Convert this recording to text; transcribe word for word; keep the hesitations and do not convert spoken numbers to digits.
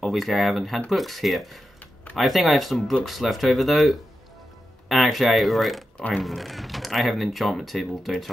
Obviously I haven't had books here. I think I have some books left over though. Actually, I right, I'm, I have an enchantment table, don't I?